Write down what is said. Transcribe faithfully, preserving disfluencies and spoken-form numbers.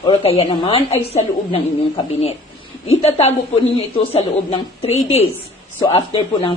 Or kaya naman ay sa loob ng inyong kabinet. Itatago po ninyo ito sa loob ng three days. So after po ng